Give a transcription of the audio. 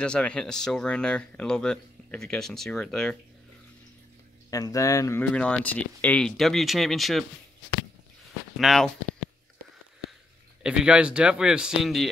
Does have a hint of silver in there a little bit, if you guys can see right there. And then moving on to the AEW Championship. Now, if you guys definitely have seen the